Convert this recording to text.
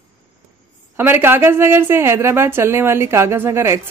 हमारे कागजनगर से हैदराबाद चलने वाली कागजनगर